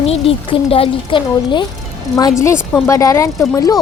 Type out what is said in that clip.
Ini dikendalikan oleh Majlis Perbandaran Temerloh.